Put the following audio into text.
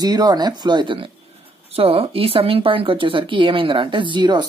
0 అనేది ఫ్లో అవుతుంది. సో ఈ సమ్మింగ్ పాయింట్కి వచ్చేసరికి ఏమైందిరా అంటే 0.